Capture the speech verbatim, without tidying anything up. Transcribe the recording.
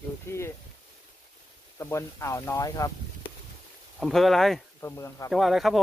อยู่ที่ ตำบลอ่าวน้อยครับ อำเภออะไร อำเภอเมืองครับ จังหวัดอะไรครับผม?